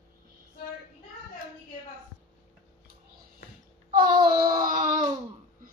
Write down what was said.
So, you know how they only gave us Oh.